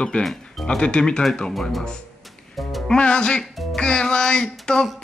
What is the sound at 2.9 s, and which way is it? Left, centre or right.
Speech, centre.